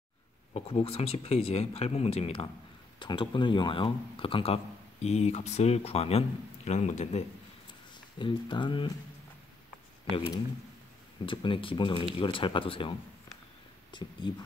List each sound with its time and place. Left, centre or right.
0.5 s speech: left
10.1 s speech: left